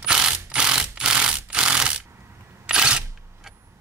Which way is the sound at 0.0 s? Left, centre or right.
Centre.